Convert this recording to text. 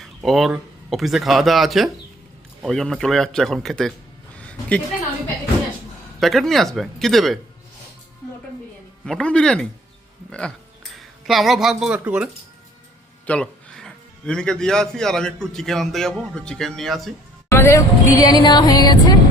ওর অফিসে খাওয়া দাওয়া আছে, ওই জন্য চলে যাচ্ছে এখন খেতে। কি প্যাকেট নিয়ে আসবে? কি দেবে? মটন বিরিয়ানি। মটন বিরিয়ানি? তাহলে আমরাও ভাগ দেবো একটু করে। চলো রিমিকে দিয়ে আসি, আর আমি একটু চিকেন আনতে যাবো, একটু চিকেন নিয়ে আসি। আমাদের বিরিয়ানি নেওয়া হয়ে গেছে।